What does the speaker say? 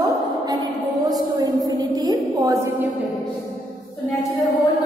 And it goes to infinity, positive direction. So natural whole.